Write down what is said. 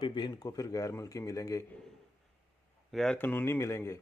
पे भी इनको फिर गैर मुल्की मिलेंगे, गैर कानूनी मिलेंगे।